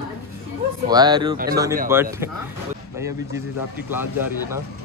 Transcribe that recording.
Why are you on it but? भाई अभी जिस हिसाब की क्लास जा रही है ना।